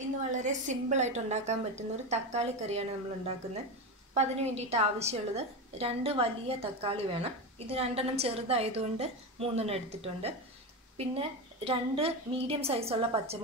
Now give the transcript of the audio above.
ഇന്ന് വളരെ സിമ്പിളായിട്ട് ഉണ്ടാക്കാൻ പറ്റുന്ന ഒരു തക്കാളി കറിയാണ് നമ്മൾ ഉണ്ടാക്കുന്നത്. അപ്പം അതിന് വേണ്ടിയിട്ട് ആവശ്യമുള്ളത് 2 വലിയ തക്കാളി വേണം. ഇത് രണ്ടെണ്ണം ചെറുതായതുകൊണ്ട് മൂന്നെണ്ണം എടുത്തിട്ടുണ്ട്. പിന്നെ 2 മീഡിയം സൈസുള്ള പച്ചമുളക്.